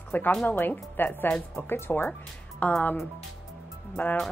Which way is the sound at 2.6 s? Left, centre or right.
Left.